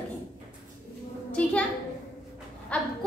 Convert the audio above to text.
ठीक है। अब।